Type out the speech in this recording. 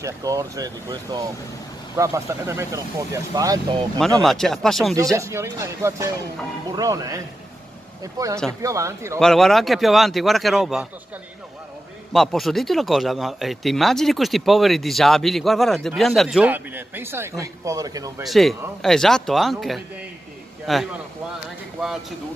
Si accorge di questo. Qua basterebbe mettere un po' di asfalto. Ma no, ma passa un disabile. Signorina, che qua c'è un burrone, eh? E poi anche più avanti. Guarda, guarda anche più avanti, guarda che roba. Scalino, guarda, ma posso dirti una cosa? Ma ti immagini questi poveri disabili? Guarda, guarda, bisogna andare giù. Disabile, pensa a quei poveri che non vedono. Sì, no? Esatto, anche. Non vedenti che arrivano qua, anche qua ceduto.